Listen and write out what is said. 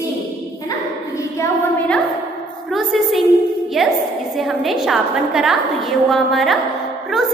है ना। तो ये क्या हुआ मेरा प्रोसेसिंग। यस, इसे हमने शार्पन करा तो ये हुआ हमारा प्रोसेसिंग।